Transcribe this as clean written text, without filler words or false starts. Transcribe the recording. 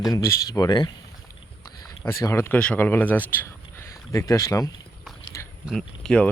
দিন বৃষ্টির পরে আজকে হঠাৎ করে সকালবেলা জাস্ট দেখতে আসলাম কি অবস্থা।